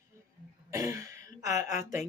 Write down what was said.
I thank.